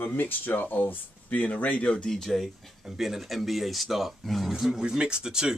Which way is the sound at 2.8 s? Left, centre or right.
Centre.